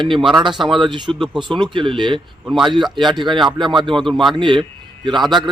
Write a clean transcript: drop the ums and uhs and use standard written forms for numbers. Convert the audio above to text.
यांनी मराठा समाजाची शुद्ध फसवणूक केलेली आहे. पण माझी या ठिकाणी आपल्या माध्यमातून मागणी आहे की राधाकृष्ण.